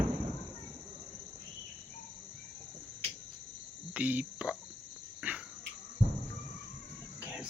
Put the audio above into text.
ದೀಪ.